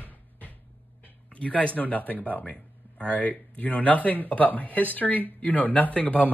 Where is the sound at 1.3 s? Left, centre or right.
Left.